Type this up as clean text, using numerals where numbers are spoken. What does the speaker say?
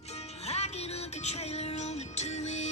I can hook a trailer on the 2.